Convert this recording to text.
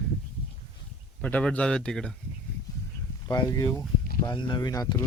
पटापट जाऊया तिकडं, पाल घेऊ, पाल नवीन आतरून.